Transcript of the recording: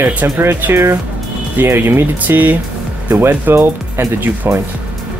Air temperature, the air humidity, the wet bulb and the dew point.